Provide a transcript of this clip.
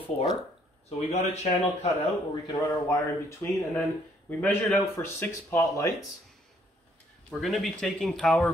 Before. So we got a channel cut out where we can run our wire in between, and then we measured out for 6 Potlights. We're going to be taking power